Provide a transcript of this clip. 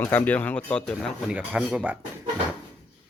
2-3 เดือนครั้งก็ต่อเติมทั้งคนนี้ก็1,000 กว่าบาทนะครับ